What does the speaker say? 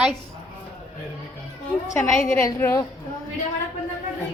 Hi, ಚೆನ್ನಾಗಿದ್ದೀರಾ ಎಲ್ಲರೂ?